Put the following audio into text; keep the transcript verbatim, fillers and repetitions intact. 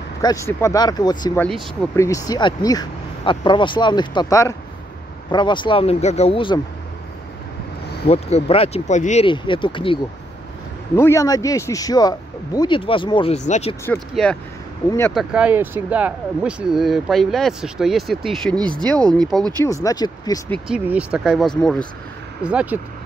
В качестве подарка вот символического привезти от них, от православных татар, православным гагаузам, вот братьям по вере, эту книгу. Ну, я надеюсь, еще будет возможность. Значит, все-таки я, у меня такая всегда мысль появляется, что если ты еще не сделал, не получил, значит, в перспективе есть такая возможность. Значит,